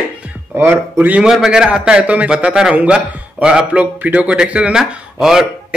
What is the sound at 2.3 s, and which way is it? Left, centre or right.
Speech, centre.